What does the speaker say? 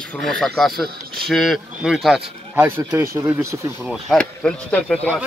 Frumos acasă și nu uitați, hai să trăiești și râdi și să fim frumoși. Hai, felicitări pentru asta!